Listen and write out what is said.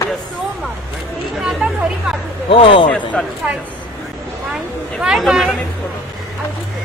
So much. मी आता घरी पाठवते. हो. Thank you. Bye bye.